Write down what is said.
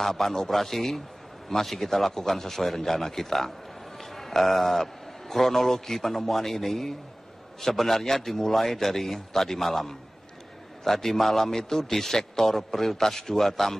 Tahapan operasi masih kita lakukan sesuai rencana kita. Kronologi penemuan ini sebenarnya dimulai dari tadi malam. Tadi malam itu di sektor prioritas 2.